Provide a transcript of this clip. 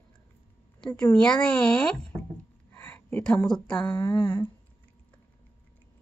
좀 미안해. 이거 다 묻었다.